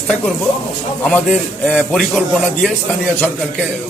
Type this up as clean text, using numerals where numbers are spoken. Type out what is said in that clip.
চেষ্টা করব আমাদের পরিকল্পনা দিয়ে স্থানীয় সরকারকে।